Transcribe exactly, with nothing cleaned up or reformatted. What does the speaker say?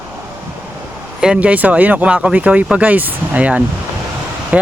Ayan guys, so ayun oh, kumakaway-kaway pa guys. Ayan.